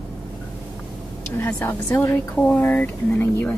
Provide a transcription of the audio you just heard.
It has the auxiliary cord and then a